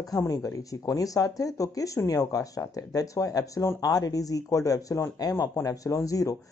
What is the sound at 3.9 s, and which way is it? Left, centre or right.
Speech, left.